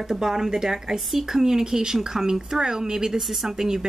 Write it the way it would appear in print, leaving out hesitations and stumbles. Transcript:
At the bottom of the deck, I see communication coming through. Maybe this is something you've been